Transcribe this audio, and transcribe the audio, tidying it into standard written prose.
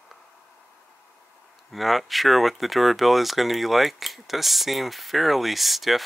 Not sure what the durability is going to be like. It does seem fairly stiff.